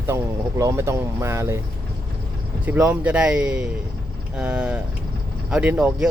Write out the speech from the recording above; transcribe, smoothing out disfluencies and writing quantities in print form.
ต้องหกล้อไม่ต้องมาเลย10 ล้อมันจะได้ เอาดินออกเยอะ